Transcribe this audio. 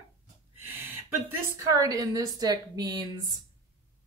But this card in this deck means